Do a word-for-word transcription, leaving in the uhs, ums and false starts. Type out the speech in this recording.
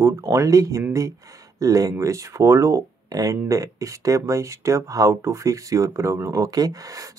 Only Hindi language. Follow and step by step how to fix your problem. Okay.